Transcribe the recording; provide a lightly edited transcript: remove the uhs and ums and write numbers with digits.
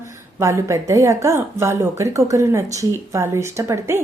వాళ్ళు పెద్దయ్యాక వాళ్ళు ఒకరికొకరు నచ్చి వాళ్ళు ఇష్టపడితే.